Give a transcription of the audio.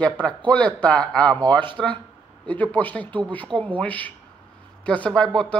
Que é para coletar a amostra, e depois tem tubos comuns que você vai botando.